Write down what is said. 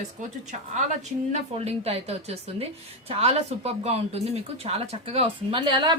చేసుకోవచ్చు. చాలా చిన్న ఫోల్డింగ్ తో అయితే వచ్చేస్తుంది. చాలా సూపర్ గా ఉంటుంది మీకు, చాలా చక్కగా వస్తుంది. మళ్ళీ ఎలా?